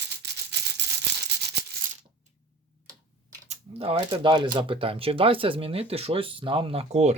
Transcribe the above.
Давайте далі запитаємо, чи вдасться змінити щось нам на користь?